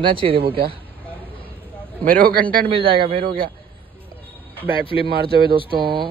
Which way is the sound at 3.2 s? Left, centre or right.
Right.